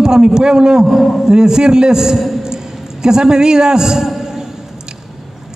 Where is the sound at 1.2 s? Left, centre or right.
Centre.